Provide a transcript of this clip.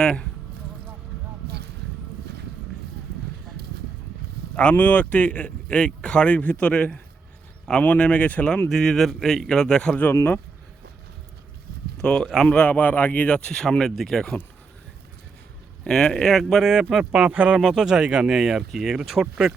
হ্যাঁ, আমিও একটি এই খাড়ির ভিতরে আমিও নেমে গেছিলাম দিদিদের এইগুলো দেখার জন্য। তো আমরা আবার আগিয়ে যাচ্ছি সামনের দিকে এখন। একবারে আপনার পা ফেলার মতো জায়গা নেই আর কি, এগুলো ছোট্ট।